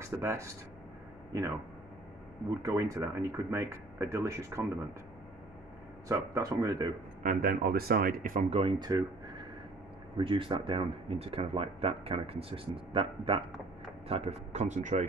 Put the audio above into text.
The best, you know, would go into that, and you could make a delicious condiment. So that's what I'm going to do, and then I'll decide if I'm going to reduce that down into kind of like that kind of consistent, that type of concentration.